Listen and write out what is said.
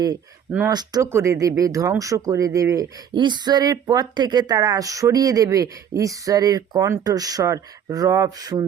নষ্ট করে দেবে, ধ্বংস করে দেবে। ঈশ্বরের পথ থেকে তারা সরিয়ে দেবে। ঈশ্বরের কণ্ঠস্বর রব শুন।